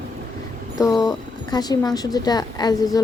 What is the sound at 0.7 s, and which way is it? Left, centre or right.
A woman's voice, centre.